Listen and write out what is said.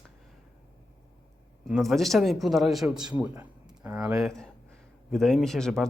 No 21,5 na razie się utrzymuje, ale wydaje mi się, że bardzo